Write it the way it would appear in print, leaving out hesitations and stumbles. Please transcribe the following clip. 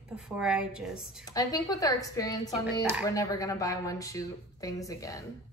Before I just... I think with our experience on these, we're never gonna buy one shoe things again.